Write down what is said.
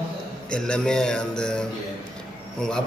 எல்லாமே அந்த உங்கள்.